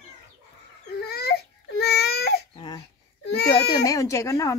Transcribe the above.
Twb me ua ntses koj noj.